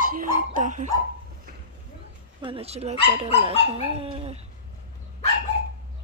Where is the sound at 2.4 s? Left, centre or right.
Right.